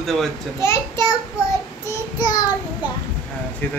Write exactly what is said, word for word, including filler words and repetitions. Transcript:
বলতে পারছে না। হ্যাঁ, সেটা।